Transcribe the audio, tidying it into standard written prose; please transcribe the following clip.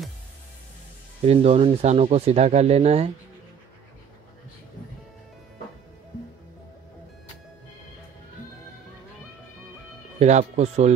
फिर इन दोनों निशानों को सीधा कर लेना है। फिर आपको